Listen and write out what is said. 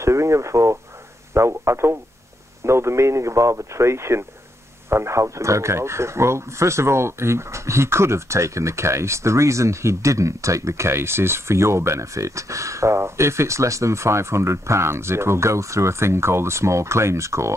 Suing him for. Now, I don't know the meaning of arbitration and how to go about it. Well, first of all, he could have taken the case. The reason he didn't take the case is for your benefit. If it's less than £500, it will go through a thing called the Small Claims Court.